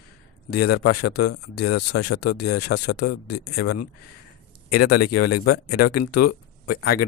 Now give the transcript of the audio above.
2500, 2600, 2700। এবার এটা তাহলে কীভাবে লিখবা? এটাও কিন্তু ওই আগের।